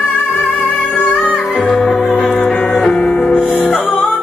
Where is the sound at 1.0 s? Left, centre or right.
Left.